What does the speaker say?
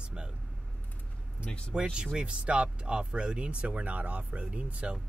Mode. Makes it which we've stopped off-roading, so we're not off-roading, so.